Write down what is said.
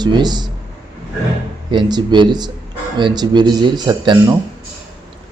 20 यांची बेरीज येईल 97.